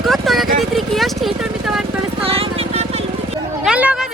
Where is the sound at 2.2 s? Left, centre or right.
Right.